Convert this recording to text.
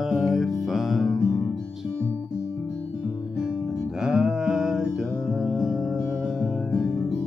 I fight and I die.